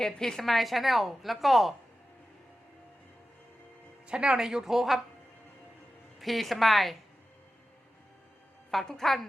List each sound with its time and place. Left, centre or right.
0.0 s a woman's voice: centre
4.1 s speech: right
4.4 s a woman's voice: centre
6.1 s a woman's voice: centre
8.7 s a woman's voice: centre